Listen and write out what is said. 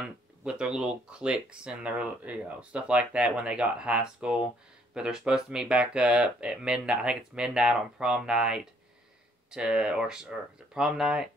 With their little cliques and their, you know, stuff like that when they got in high school. But they're supposed to meet back up at midnight. I think it's midnight on prom night. Or is it prom night?